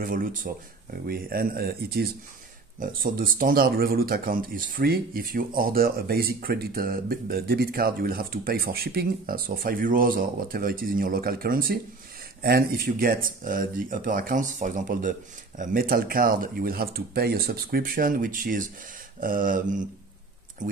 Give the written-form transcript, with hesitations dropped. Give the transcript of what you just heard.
Revolut. So the standard Revolut account is free. If you order a basic credit debit card, you will have to pay for shipping, so €5 or whatever it is in your local currency. And if you get the upper accounts, for example, the metal card, you will have to pay a subscription, which is